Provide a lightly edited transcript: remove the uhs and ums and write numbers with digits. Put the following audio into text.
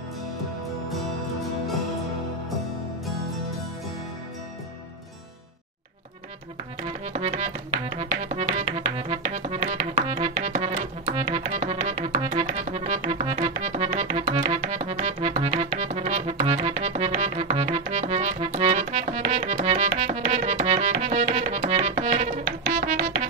(no speech)